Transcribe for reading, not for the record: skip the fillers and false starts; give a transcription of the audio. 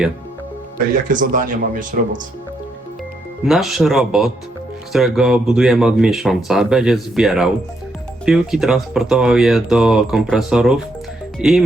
Jakie zadanie ma mieć robot? Nasz robot, którego budujemy od miesiąca, będzie zbierał piłki, transportował je do kompresorów i